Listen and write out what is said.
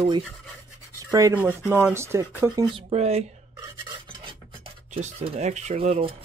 We sprayed them with non-stick cooking spray. Just an extra little